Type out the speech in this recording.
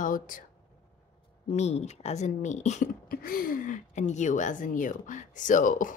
Me as in me and you as in you. So.